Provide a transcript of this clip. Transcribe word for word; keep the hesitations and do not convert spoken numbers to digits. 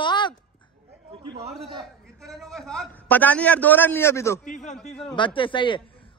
पता नहीं यार, दो रन लिए अभी तो बच्चे सही है।